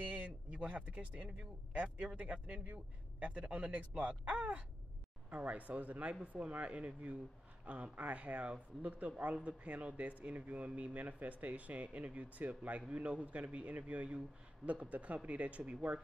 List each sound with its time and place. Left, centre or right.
0.0 s a man's voice: right